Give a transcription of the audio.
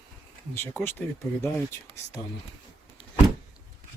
Лише кошти відповідають стану.